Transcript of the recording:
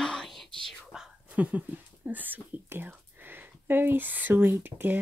Oh, yes, you are. A sweet girl. Very sweet girl.